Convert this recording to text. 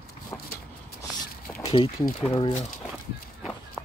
Skating area.